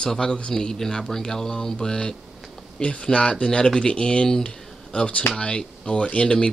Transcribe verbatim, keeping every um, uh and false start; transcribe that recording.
So if I go get something to eat, then I bring y'all along. But if not, then that'll be the end of tonight, or end of me.